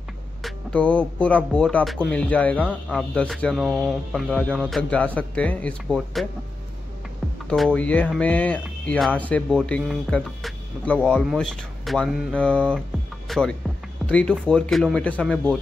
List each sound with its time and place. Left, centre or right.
0.4 s speech: centre
7.4 s speech: centre